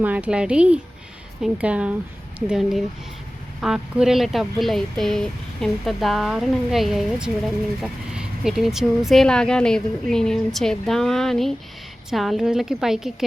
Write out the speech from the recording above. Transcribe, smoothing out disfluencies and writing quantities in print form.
మాట్లాడి ఇంకా ఇదిగోండి ఆకుకూరల టబ్బులు అయితే ఎంత దారుణంగా అయ్యాయో చూడండి. ఇంకా వీటిని చూసేలాగా లేదు. నేనేం చేద్దామా అని చాలా రోజులకి పైకి.